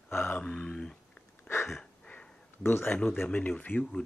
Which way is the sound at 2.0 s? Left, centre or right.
Centre.